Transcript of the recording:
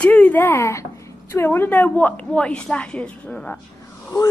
Do there? So I want to know what Whitey Slash is or something like that.